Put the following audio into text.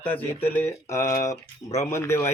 आताच इथले ब्राह्मण देव.